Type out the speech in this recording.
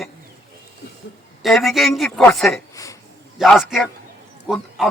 এদিকে ইঙ্গিত করছে যে আজকে।